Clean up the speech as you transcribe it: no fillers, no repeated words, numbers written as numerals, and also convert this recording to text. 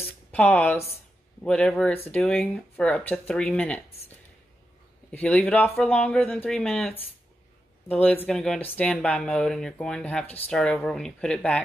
Pause whatever it's doing for up to 3 minutes. If you leave it off for longer than 3 minutes, the lid's going to go into standby mode and you're going to have to start over when you put it back.